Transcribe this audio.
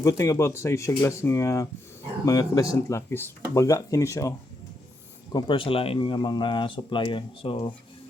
Good thing about sa Asia Glass nga mga crescent lock is baga kini siya oh, compare sa lain nga mga supplier. So